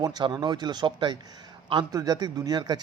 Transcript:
সারানো হয়েছিল সবটাই আন্তর্জাতিক দুনিয়ার কাছে।